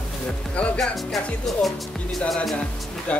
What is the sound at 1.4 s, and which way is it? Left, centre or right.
Speech, centre.